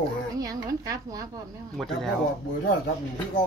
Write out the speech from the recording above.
อันหยังมันกลับหัวพร้อมแม่ งวดที่แล้ว บอกเบอร์โทรศัพท์นี่คือเก่า